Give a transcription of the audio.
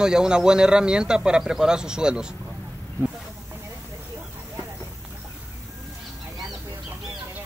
Ya una buena herramienta para preparar sus suelos.